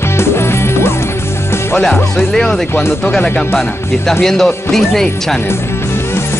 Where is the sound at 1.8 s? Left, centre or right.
Centre.